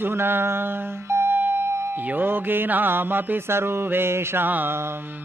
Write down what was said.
योगिनामपि सर्वेषाम्।